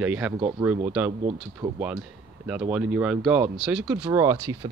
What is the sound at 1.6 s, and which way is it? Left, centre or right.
Speech, centre.